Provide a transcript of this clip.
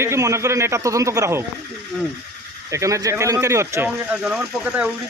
কি মনে করেন এটা তদন্ত করা হোক, এখানে যে কেলেঙ্কারি হচ্ছে? এবং জনগণের পক্ষে।